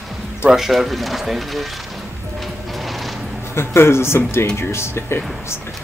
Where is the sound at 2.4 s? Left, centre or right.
Centre.